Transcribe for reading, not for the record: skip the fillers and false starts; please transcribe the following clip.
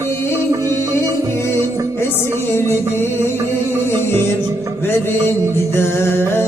Esiridir, verin gider.